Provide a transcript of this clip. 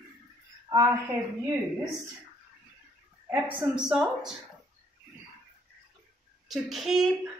I have used Epsom salt to keep